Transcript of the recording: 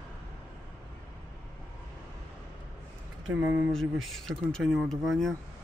Tutaj mamy możliwość zakończenia ładowania.